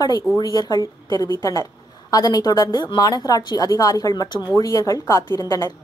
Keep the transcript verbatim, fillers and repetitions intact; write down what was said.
கடை ஊழியர்கள் தெரிவித்தனர். அதனைத் தொடர்ந்து மாநகராட்சி அதிகாரிகள் மற்றும் ஊழியர்கள் காத்திருந்தனர்.